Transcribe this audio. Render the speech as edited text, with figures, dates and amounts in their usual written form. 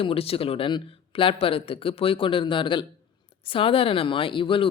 முடிச்சுகளுடன் பிளாட்பாரத்துக்கு போய்க் கொண்டிருந்தார்கள். சாதாரணமாய் இவ்வளவு.